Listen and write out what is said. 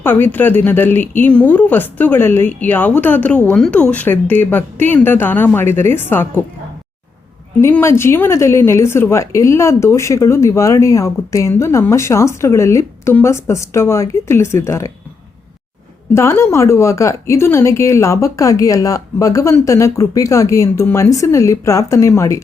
ಪವಿತ್ರ ದಿನದಲ್ಲಿ ಈ ಮೂರು ವಸ್ತುಗಳಲ್ಲಿ ಯಾವುದಾದರೂ ಒಂದು ಶ್ರದ್ಧೆ ಭಕ್ತಿಯಿಂದ ದಾನ ಮಾಡಿದರೆ ಸಾಕು, ನಿಮ್ಮ ಜೀವನದಲ್ಲಿ ನೆಲೆಸಿರುವ ಎಲ್ಲ ದೋಷಗಳು ನಿವಾರಣೆಯಾಗುತ್ತೆ ಎಂದು ನಮ್ಮ ಶಾಸ್ತ್ರಗಳಲ್ಲಿ ತುಂಬ ಸ್ಪಷ್ಟವಾಗಿ ತಿಳಿಸಿದ್ದಾರೆ. ದಾನ ಮಾಡುವಾಗ ಇದು ನನಗೆ ಲಾಭಕ್ಕಾಗಿ ಅಲ್ಲ, ಭಗವಂತನ ಕೃಪೆಗಾಗಿ ಎಂದು ಮನಸ್ಸಿನಲ್ಲಿ ಪ್ರಾರ್ಥನೆ ಮಾಡಿ.